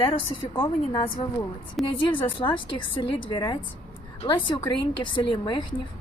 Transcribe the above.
Де русифіковані назви вулиць: Князів Заславських в селі Двірець, Лесі Українки в селі Михнів.